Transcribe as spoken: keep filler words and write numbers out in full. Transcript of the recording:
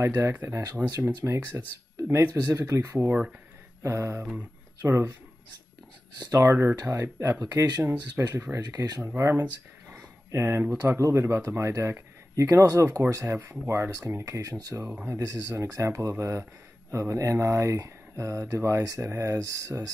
myDAQ that National Instruments makes. It's made specifically for um, sort of starter type applications, especially for educational environments. And we'll talk a little bit about the myDAQ. You can also, of course, have wireless communication. So this is an example of a of an N I uh, device that has uh,